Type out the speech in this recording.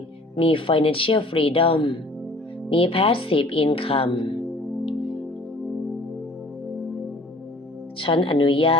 มี financial freedom มี passive income ฉันอนุญา